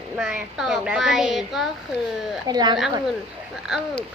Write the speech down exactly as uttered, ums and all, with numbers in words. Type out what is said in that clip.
มา ต่อ อย่างไร ไป ก็ดี ก็คือ ไปล้างก่อน รสองุ่นรสองุ่น